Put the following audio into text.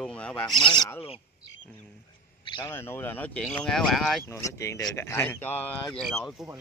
Luôn nè các bạn, mới nở luôn. Ừ. Cháu này nuôi là nói chuyện luôn nha các bạn ơi. Nuôi nói chuyện được á. Đây, cho về đội của mình.